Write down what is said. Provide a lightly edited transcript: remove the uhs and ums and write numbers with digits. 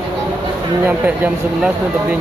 Ini nyampe jam 11 tuh lebih.